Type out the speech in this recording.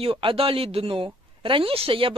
А далі дно. Раніше я